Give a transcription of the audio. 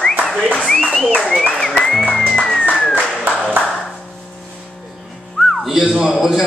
Casey Corwin. You guys want what kind?